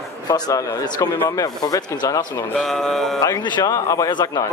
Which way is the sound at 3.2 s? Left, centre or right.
Left.